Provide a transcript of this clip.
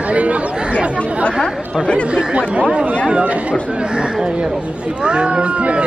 Yeah. Uh-huh. Perfect.